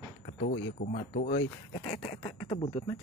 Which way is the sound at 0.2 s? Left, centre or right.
Left.